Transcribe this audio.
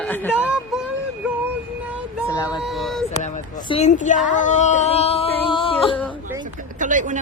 Double gold medal! Salamat po. Salamat po. Cynthia! Thank you. Thank you. Kalay una.